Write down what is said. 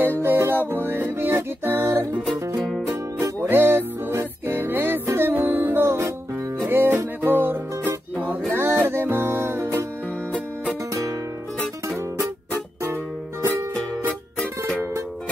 Él te la vuelve a quitar. Por eso es que en este mundo es mejor no hablar de más.